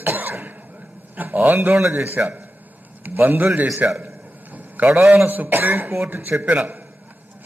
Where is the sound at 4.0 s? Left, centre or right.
Right.